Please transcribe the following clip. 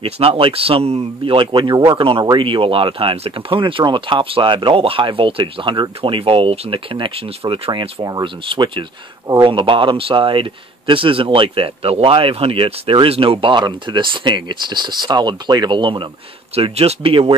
It's not like like when you're working on a radio a lot of times, the components are on the top side, but all the high voltage, the 120 volts and the connections for the transformers and switches are on the bottom side. This isn't like that. The Live100, there is no bottom to this thing. It's just a solid plate of aluminum. So just be aware.